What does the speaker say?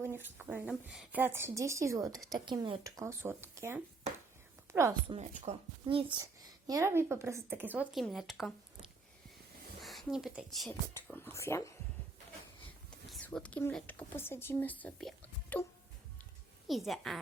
Nie wszystko pamiętam. Za 30 zł takie mleczko słodkie. Po prostu mleczko. Nic nie robi, po prostu takie słodkie mleczko. Nie pytajcie się, dlaczego mówię. Takie słodkie mleczko posadzimy sobie o tu. Idealnie.